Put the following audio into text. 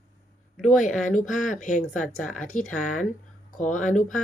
ด้วยอานุภาพแห่งสัจจะอธิษฐาน ขออานุภาพ